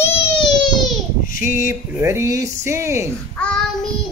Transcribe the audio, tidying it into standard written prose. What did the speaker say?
Sheep. Ready? Sing.